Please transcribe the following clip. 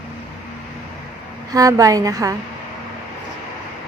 5 ใบนะคะ